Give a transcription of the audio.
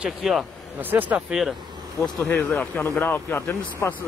Aqui, ó, na sexta-feira, posto Reis, aqui, ó, no grau, aqui, ó, tendo